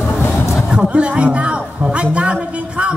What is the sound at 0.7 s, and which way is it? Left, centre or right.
Music, right.